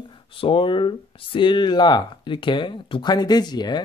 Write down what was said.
솔, 실, 라 이렇게 두 칸이 되지.